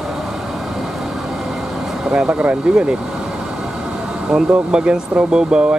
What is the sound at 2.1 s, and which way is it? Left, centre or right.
Speech, right.